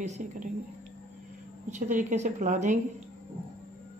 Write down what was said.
ऐसे करेंगे, अच्छे तरीके से फैला देंगे।